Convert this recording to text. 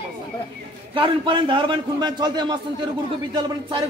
कारण परेन धारबान खुनबान चल्ते मस्तन तेरो गुरुको विद्यालय पनि चारै।